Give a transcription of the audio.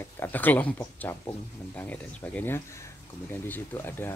Atau kelompok capung, mentangai dan sebagainya. Kemudian di situ ada